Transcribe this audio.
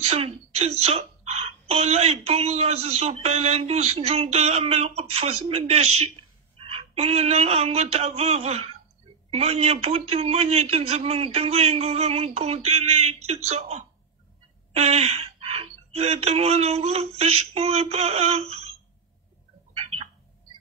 Tsɛm tse tsɔʼ. Ɔ lá yi pɔŋ gha sesùg pɛlɛ ndùs njùŋtə gha mə lɔgɔ pfhʉ mendɛshʉʼ. Mə ŋə naŋ a ŋgɔ tàʼ və̂və̂. Mbɔ nyɛ pu tə mbɔ nyɛ tə nzəb məŋ tə ŋgɔ yi ŋgɔ gha məŋ kɔŋtə ne yi tse tsɔ'ɔ. Zɛ'tə mɔ nɔ ŋgɔ, shwòŋo we páʼ.